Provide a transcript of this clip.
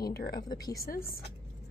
Remainder of the pieces.